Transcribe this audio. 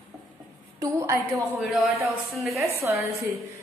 2 అయితే ఒక వీడియో అయితే వస్తుంది గైస్. సో అనేసి.